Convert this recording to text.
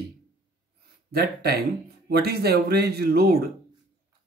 That time, what is the average load?